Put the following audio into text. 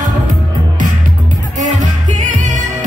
And I can't.